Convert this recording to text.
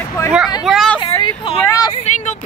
We're all Harry Potter. We're all single.